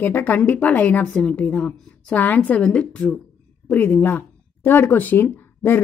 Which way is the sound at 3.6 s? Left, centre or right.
Left.